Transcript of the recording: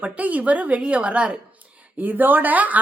இவரு வெளியே வர்றாரு. இதோட.